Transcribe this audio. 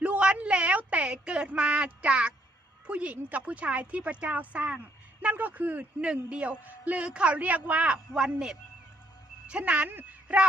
ล้วนแล้วแต่เกิดมาจากผู้หญิงกับผู้ชายที่พระเจ้าสร้าง นั่นก็คือหนึ่งเดียว หรือเขาเรียกว่า oneness ฉะนั้นเรา